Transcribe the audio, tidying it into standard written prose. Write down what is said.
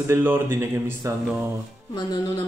Dell'ordine che mi stanno mandando una